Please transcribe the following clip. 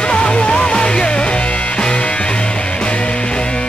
My woman, yeah.